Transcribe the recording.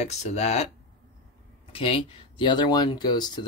Next to that. Okay, the other one goes to